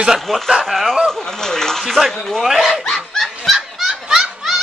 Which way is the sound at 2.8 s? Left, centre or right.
Centre.